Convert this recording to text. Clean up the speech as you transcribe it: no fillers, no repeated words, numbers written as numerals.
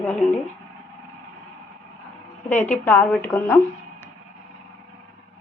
ఇవ్వాలండి. ఇదైతే ఇప్పుడు ఆరబెట్టుకుందాం.